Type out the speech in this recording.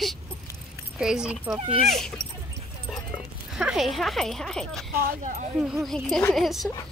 Crazy puppies. Hi, hi, hi. Oh my goodness.